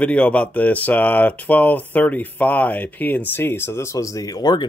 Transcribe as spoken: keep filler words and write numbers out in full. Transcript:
Video about this uh, twelve thirty-five P N C. So this was the organ.